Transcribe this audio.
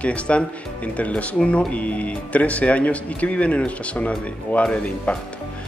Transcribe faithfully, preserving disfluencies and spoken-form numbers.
Que están entre los uno y trece años y que viven en nuestra zona de, o área de impacto.